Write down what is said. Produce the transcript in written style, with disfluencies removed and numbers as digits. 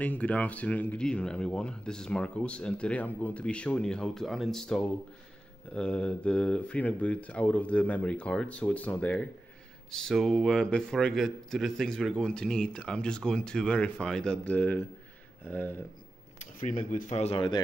Good afternoon, good evening everyone. This is Marcos, and today I'm going to be showing you how to uninstall the Free McBoot out of the memory card so it's not there. So before I get to the things we're going to need, I'm just going to verify that the Free McBoot files are there.